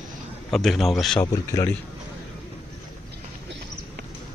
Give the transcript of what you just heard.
अब देखना होगा शाहपुर खिलाड़ी।